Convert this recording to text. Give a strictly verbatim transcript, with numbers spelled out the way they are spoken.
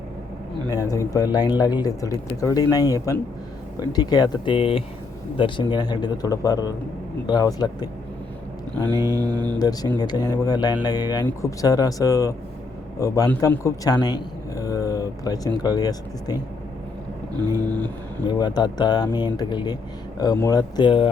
आणि आता लाईन लागलेली आहे थोडी, ते थोडी नाही आहे पण पण ठीक आहे. आता ते दर्शन घेण्यासाठी तर थोडंफार राहावंच लागते. आणि दर्शन घेतल्याने बघा लाईन लागलेली आणि खूप सारं असं बांधकाम खूप छान आहे, प्राचीन काळी असं दिसते. आणि आता आता आम्ही एंटर केलेली. मुळात.